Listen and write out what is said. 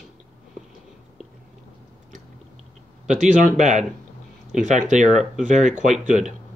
But these aren't bad. In fact, they are very quite good.